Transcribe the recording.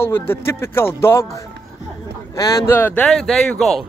With the typical dog, and there you go.